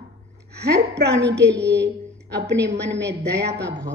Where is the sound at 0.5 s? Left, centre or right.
Right.